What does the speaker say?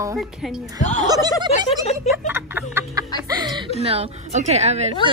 For Kenya. No. Okay, a ver.